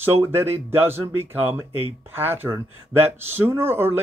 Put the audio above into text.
So that it doesn't become a pattern that sooner or later